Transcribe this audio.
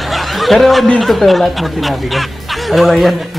Pero hindi totoo lahat ng sinabi ko. Ano lang yan?